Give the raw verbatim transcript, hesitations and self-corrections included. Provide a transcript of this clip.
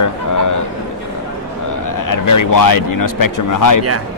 Uh, uh, at a very wide, you know, spectrum and hype. Yeah.